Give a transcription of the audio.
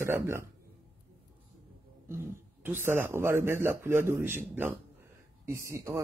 Sera blanc. Tout ça là, on va remettre la couleur d'origine blanc. Ici, on va